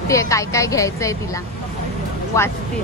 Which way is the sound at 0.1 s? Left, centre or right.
Centre.